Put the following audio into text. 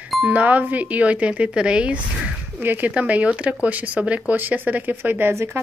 9,83. E aqui também outra coxa e sobrecoxa, essa daqui foi 10,14.